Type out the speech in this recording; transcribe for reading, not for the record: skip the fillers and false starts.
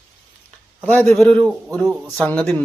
അതായത് ഇവരൊരു സംഗതി.